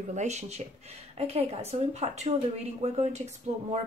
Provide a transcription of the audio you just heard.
Relationship. Okay guys, so in part two of the reading, we're going to explore more.